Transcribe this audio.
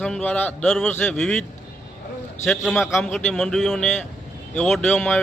દ્વારા દર વર્ષે વિવિધ ક્ષેત્રમાં કામ કરતી મંડળીઓને એવોર્ડ દેવામાં આવે.